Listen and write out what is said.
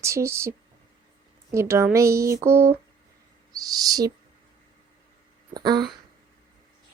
70 이 다음에 2, 9, 10, 아.